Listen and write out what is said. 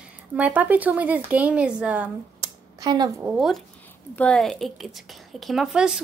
My puppy told me this game is kind of old, but it came out for the